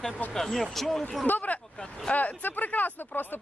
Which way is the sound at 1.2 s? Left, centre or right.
Left.